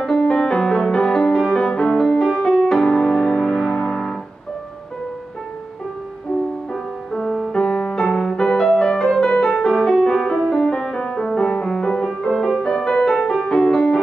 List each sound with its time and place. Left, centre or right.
0.3 s music: centre
2.5 s music: centre
6.7 s music: centre